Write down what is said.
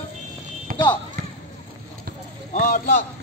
ఇంకా అట్లా.